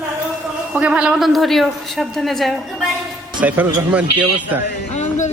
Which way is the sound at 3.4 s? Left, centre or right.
Right.